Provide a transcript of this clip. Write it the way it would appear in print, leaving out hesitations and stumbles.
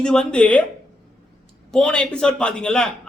இது வந்து போன எபிசோட் பாத்தீங்கல்ல,